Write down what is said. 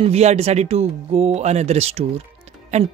We are decided to go another store and.